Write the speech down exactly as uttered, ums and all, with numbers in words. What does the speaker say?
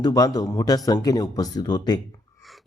बांधव मोठ्या संख्येने उपस्थित होते.